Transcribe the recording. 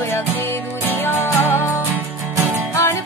اکھی دنیا۔